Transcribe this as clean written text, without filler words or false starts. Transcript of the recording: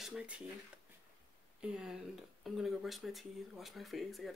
My teeth, and I'm gonna go brush my teeth, wash my face. I gotta